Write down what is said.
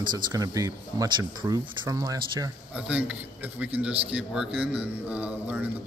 It's going to be much improved from last year? I think if we can just keep working and learning the